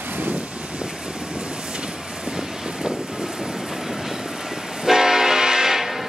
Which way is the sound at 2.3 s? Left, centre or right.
Centre.